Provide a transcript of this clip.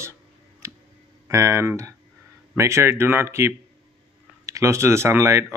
And make sure you do not keep close to the sunlight.